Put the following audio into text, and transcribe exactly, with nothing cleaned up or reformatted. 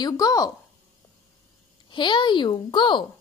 You go. Here you go.